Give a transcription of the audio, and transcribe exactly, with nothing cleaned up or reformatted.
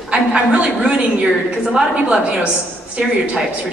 I'm, I'm really ruining your, because a lot of people have, you know, stereotypes for